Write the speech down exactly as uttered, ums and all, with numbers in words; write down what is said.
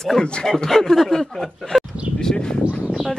Is she?